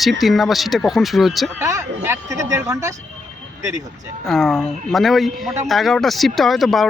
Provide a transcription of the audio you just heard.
Shift 3 নম্বর শিফটে কখন শুরু হচ্ছে? ওটা 1 থেকে 1.5 ঘন্টা দেরি হচ্ছে। মানে ওই 11টার শিফটটা হয়তো 12।